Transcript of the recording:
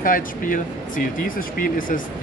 Spiel. Ziel dieses Spiel ist es,